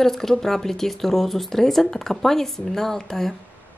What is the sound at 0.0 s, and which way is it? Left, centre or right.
Speech, centre.